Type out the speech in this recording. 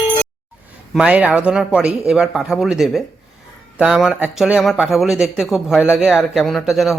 মায়ের আরাধনার পরেই এবার পাঠা বলি দেবে। তা আমার অ্যাকচুয়ালি আমার পাঠা বলি দেখতে খুব ভয় লাগে আর কেমন একটা যেন।